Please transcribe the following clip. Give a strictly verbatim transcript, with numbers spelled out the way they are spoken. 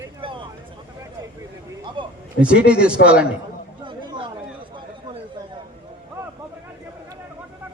మీ CT తీసుకోవాలండి.